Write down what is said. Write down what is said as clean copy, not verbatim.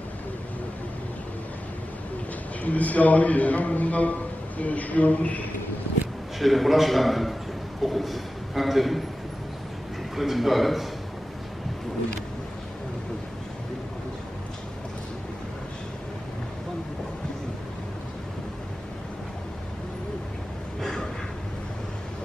Şimdi siyahları geçeceğim. Bunu da şu gördüğünüz şeyle brush penle, Pocket Pentel'in çok pratik bir alet.